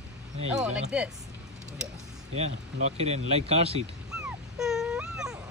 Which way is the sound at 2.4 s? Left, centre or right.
Centre.